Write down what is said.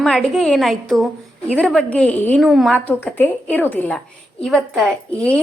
ಅಡುಗೆ ಏನಾಯಿತು, ಇದ್ರ ಬಗ್ಗೆ ಏನೂ ಮಾತುಕತೆ ಇರೋದಿಲ್ಲ. ಇವತ್ತು.